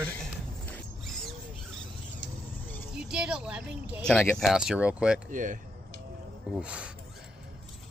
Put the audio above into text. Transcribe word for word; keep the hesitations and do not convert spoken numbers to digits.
You did eleven gates? Can I get past you real quick? Yeah. Oof.